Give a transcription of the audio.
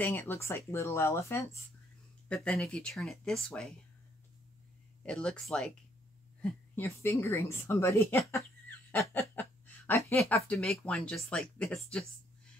Saying it looks like little elephants, but then if you turn it this way, it looks like you're fingering somebody. I may have to make one just like this, just.